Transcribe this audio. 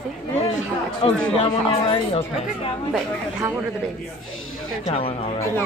Oh, she got one already? Okay. But how old are the babies? She got one already.